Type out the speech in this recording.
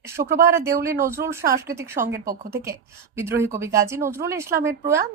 শুক্রবার দেউলি নজরুল সাংস্কৃতিক সংঘের পক্ষ থেকে বিদ্রোহী কবি কাজী নজরুল ইসলামের প্রয়াণ।